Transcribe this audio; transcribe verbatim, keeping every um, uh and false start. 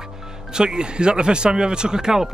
So is that the first time you ever took a caliper?